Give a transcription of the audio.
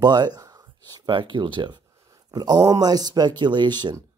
But speculative. But all my speculation.